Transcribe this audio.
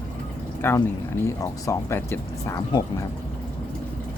91 อันนี้ออก 28736 นะครับ